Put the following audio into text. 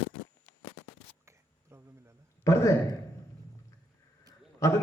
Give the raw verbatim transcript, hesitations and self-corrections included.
Problem ಇಲ್ಲ. ಬರ್ದೆ. ಅದನ್ನ.